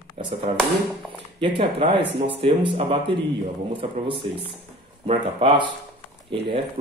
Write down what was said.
Essa travinha. E aqui atrás nós temos a bateria, ó, vou mostrar para vocês. O marca-passo, ele é